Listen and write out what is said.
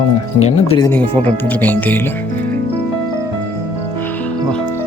இங்கே என்ன தெரியுது? நீங்கள் ஃபோட்டோ எடுத்துகிட்டு இருக்காங்க தெரியல. வா.